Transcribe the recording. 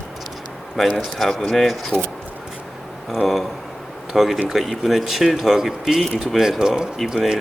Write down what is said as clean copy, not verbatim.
마이너스 4분의 9 더하기 되니까 2분의 7 더하기 b 인수분해서 2분의 1.